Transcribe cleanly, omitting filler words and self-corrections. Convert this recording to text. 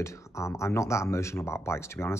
I'm not that emotional about bikes, to be honest.